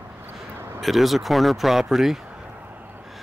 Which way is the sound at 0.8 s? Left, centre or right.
Centre.